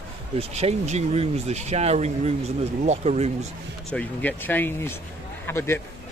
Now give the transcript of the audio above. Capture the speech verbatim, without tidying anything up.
There's changing rooms, there's showering rooms, and there's locker rooms, so you can get changed, have a dip.